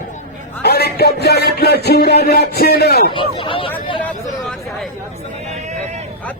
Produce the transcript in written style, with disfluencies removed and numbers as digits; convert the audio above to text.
आणि कब्जा घेतला शिवराज राक्षेनं.